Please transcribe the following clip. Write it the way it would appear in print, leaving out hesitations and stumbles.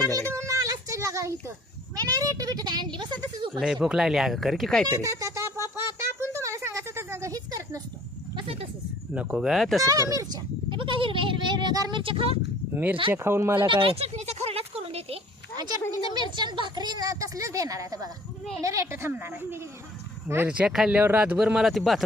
लागलं म्हणून आलाच ते लागा इथं. मी नाही रेट बिट काय आणली, बस तसंच उपाशी. लय भूक लागली अगं, कर की काहीतरी. आता आपण तुम्हाला सांगायचं तर हेच करत नसतो, बस तसंच. नको ग तसं करू. खावा मिरच्या, हे बघा, हिरव्या हिरव्या हिरव्यागार मिरच्या खावा. मिरच्या खाऊन मला काय? चटणीचा खरडाच करून देते आणि चटणीचा मिरच्या आणि भाकरी ना तसलंच देणार आहे आता बघा, आणि रेट थांबणार आहे. मिरच्या खाल्ल्यावर रातभर मला ती बाथरूम.